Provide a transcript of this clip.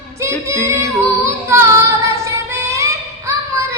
চিঠির উত্তর আসবে আমার।